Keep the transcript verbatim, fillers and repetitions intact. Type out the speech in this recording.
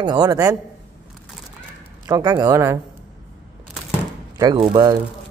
Ngựa nè tên. Con cá ngựa nè. Cá gù bơ.